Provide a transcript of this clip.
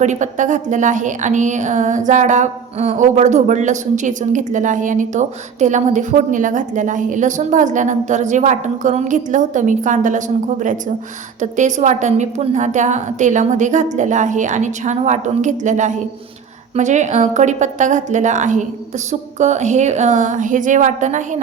कढीपत्ता घातलेला आहे आणि जाडा ओबडधोबड लसूण चेचून घेतलेला आहे आणि तो तेलामध्ये फोडणीला घातलेला आहे. लसूण भाजल्यानंतर जे वाटण करून घेतलं होतं मी कांदा लसूण खोबऱ्याचं, तर तेच वाटण मी पुन्हा त्या तेलामध्ये घातलेलं आहे आणि छान वाटून घेतलेलं आहे. म्हणजे कढीपत्ता घातलेला आहे. तर सुक्कं हे जे वाटण आहे ना.